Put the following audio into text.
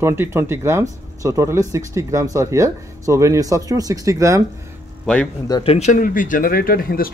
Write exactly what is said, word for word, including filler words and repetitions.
twenty, twenty grams. So totally sixty grams are here. So when you substitute sixty grams, the tension will be generated in the